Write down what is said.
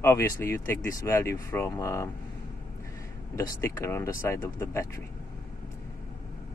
Obviously you take this value from the sticker on the side of the battery.